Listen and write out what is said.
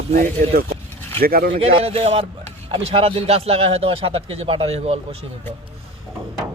আপনি এটা যে কারণে এখানে যে আমার আমি সারাদিন গাছ লাগাই হয়তো 7-8 কেজি পাটারি হবে, অল্প সীমিত।